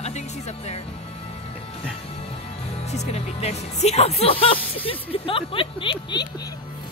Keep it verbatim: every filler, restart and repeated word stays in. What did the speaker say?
I think she's up there. She's gonna be there. She see how slow she's going.